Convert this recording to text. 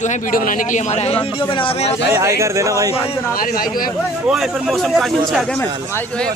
जो है वीडियो बनाने के लिए हमारा है। वीडियो बना रहे हैं भाई, हाई कर देना भाई। हमारे भाई जो है वो पर मौसम काफी अच्छा है। हमारे जो है।